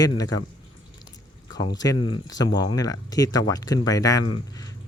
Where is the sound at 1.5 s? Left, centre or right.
Centre.